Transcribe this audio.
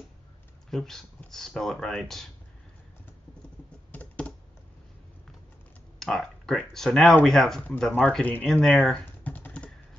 Oops, let's spell it right. All right, great. So now we have the marketing in there.